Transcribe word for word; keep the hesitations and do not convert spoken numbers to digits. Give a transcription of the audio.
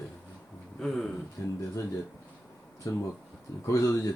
음. 된 데서 이제 전 뭐 거기서도 이제.